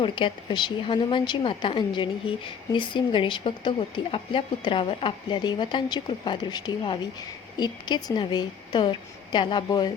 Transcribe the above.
थोडक्यात अशी, हनुमानची माता अंजनी ही निस्सीम गणेशभक्त होती. आपल्या पुत्रावर आपल्या देवतांची कृपादृष्टी व्हावी इतकेच नव्हे तर त्याला बळ.